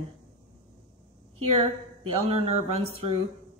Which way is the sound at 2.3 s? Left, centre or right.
Right.